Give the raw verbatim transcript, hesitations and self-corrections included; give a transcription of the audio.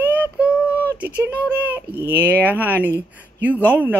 Yeah, girl. Did you know that? Yeah, honey. You gonna know.